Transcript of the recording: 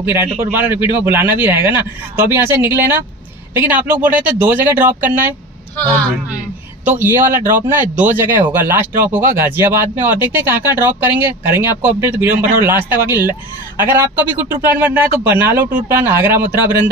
क्योंकि राइडर को दोबारा रिपीट में बुलाना भी रहेगा ना। तो अभी यहाँ से निकले ना, लेकिन आप लोग बोल रहे थे दो जगह ड्रॉप करना है। हाँ। तो ये वाला ड्रॉप ना दो जगह होगा, लास्ट ड्रॉप होगा गाजियाबाद में, और देखते हैं कहाँ कहाँ ड्रॉप करेंगे आपको अपडेट। तो वीडियो में बनाओ लास्ट तक। बाकी अगर आपका भी कोई टूर प्लान बन रहा है तो बना लो टूर प्लान, आगरा, मथुरा, वृंदावन।